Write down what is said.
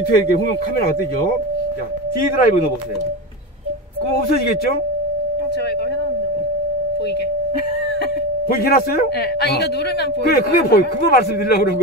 밑에 이렇게 후면 카메라가 뜨죠. 자, D 드라이브 넣어보세요. 그럼 없어지겠죠? 제가 이거 해놨는데 뭐. 보이게. 보이게 해놨어요? 네. 아, 이거 누르면 보이는 그래, 그게 보이. 그거 말씀드리려고 그런.